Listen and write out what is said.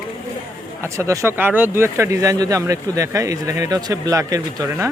আচ্ছা দর্শক, আরও দু একটা ডিজাইন যদি আমরা একটু দেখাই। এই যে দেখেন, এটা হচ্ছে ব্ল্যাকের ভিতরে না?